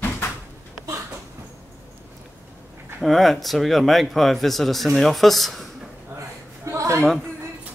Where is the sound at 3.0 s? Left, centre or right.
Centre.